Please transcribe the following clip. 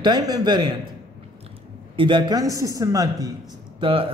Time invariant، إذا كان ال system مالتي.